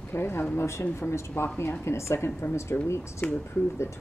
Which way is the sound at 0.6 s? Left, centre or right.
Left.